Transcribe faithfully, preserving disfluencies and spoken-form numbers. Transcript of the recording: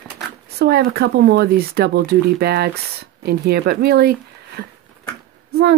So I have a couple more of these double duty bags in here, but really, as long